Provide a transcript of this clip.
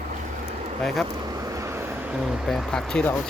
ไปครับ นี่แปลงผักที่เรา